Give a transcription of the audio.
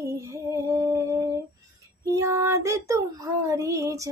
है। याद तुम्हारी।